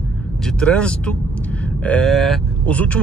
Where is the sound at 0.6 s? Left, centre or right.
Centre.